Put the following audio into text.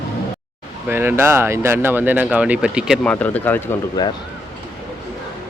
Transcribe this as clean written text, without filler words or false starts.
இப்போ என்னென்னா இந்த அண்ணா வந்து என்ன கவனி இப்போ டிக்கெட் மாற்றுறதுக்கு கதைச்சு கொண்டிருக்கிறார்.